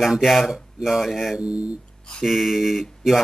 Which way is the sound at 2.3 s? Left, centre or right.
Centre.